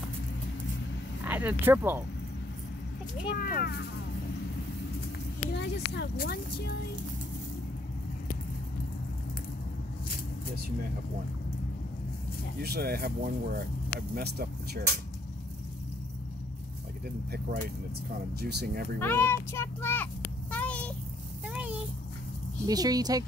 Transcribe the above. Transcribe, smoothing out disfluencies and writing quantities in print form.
I did a triple. A triple. Can I just have one cherry? Yes, you may have one. Yeah. Usually I have one where I've messed up the cherry. Like it didn't pick right and it's kind of juicing everywhere. I have triplet. Three. Three. Be sure you take